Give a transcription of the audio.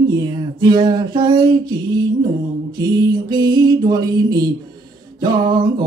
Nyiam txiag saib tsis num tsis nqi dua li nim cov